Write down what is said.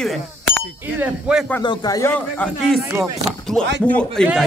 Y después cuando cayó, aquí y cayó.